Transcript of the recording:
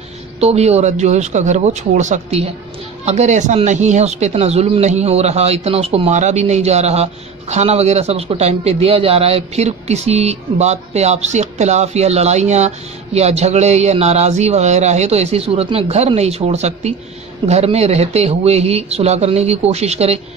तो भी औरत जो है उसका घर वो छोड़ सकती है। अगर ऐसा नहीं है, उस पर इतना जुल्म नहीं हो रहा, इतना उसको मारा भी नहीं जा रहा, खाना वगैरह सब उसको टाइम पे दिया जा रहा है, फिर किसी बात पे आपसी इख्तिलाफ़ या लड़ाइयाँ या झगड़े या नाराज़ी वगैरह है, तो ऐसी सूरत में घर नहीं छोड़ सकती, घर में रहते हुए ही सुलह करने की कोशिश करे।